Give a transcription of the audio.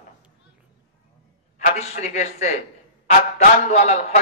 হাদিস শরীফে এসেছে, আদ-দাল্লু আলাল।